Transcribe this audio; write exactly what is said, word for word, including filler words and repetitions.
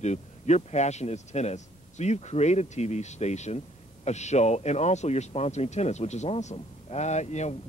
Do. Your passion is tennis. So you've created a T V station, a show, and also you're sponsoring tennis, which is awesome. Uh, you know,